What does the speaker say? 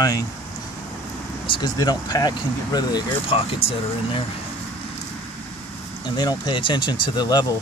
It's because they don't pack and get rid of the air pockets that are in there. And they don't pay attention to the level.